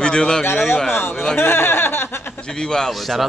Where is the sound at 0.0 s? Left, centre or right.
Left.